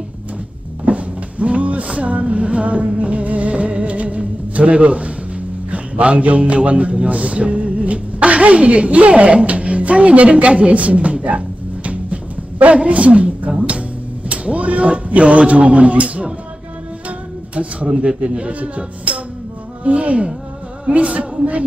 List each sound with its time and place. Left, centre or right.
0.8 s music: right
3.0 s a man's voice: right
11.2 s music: right
14.3 s a man's voice: right
17.8 s a man's voice: right
19.1 s music: right
19.8 s a man's voice: right